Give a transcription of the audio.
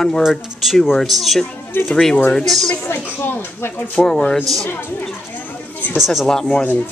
One word, two words, shit, three words, four words. This has a lot more than.